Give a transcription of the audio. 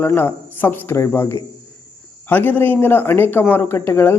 Subscribe ಆಗಿ. ಹಾಗಿದ್ರೆ ಇಂದಿನ ಅನೇಕ ಮಾರುಕಟ್ಟೆಗಳಲ್ಲಿ.